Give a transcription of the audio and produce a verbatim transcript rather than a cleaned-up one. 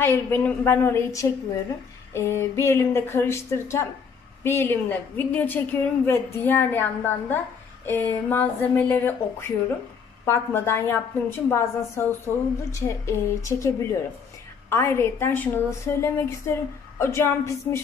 Hayır, benim ben orayı çekmiyorum. Ee, bir elimde karıştırırken bir elimle video çekiyorum ve diğer yandan da e, malzemeleri okuyorum. Bakmadan yaptığım için bazen sağı solu çe- e, çekebiliyorum. Ayrıca şunu da söylemek istiyorum. Ocağım pismiş.